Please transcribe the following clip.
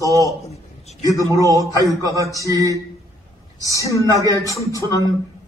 또 믿음으로 다윗과 같이 신나게 춤추는.